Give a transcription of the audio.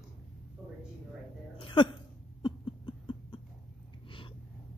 Overachiever right there.